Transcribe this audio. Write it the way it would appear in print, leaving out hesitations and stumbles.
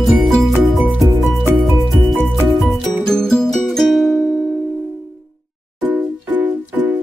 (no speech)